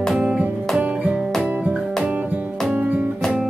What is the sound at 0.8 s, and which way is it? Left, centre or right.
Music, right.